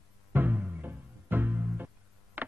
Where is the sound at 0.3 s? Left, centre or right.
Right.